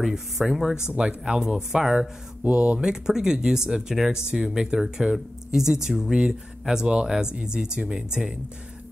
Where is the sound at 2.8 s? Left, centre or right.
Centre.